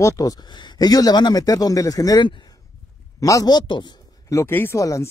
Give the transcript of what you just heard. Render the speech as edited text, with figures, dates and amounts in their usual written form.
Votos. Ellos le van a meter donde les generen más votos. Lo que hizo Alan.